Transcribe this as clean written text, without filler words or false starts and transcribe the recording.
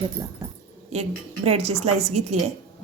घेतला. एक ब्रेडची स्लाईस घेतली आहे.